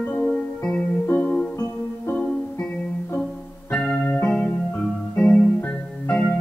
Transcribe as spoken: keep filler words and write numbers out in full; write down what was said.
(no speech)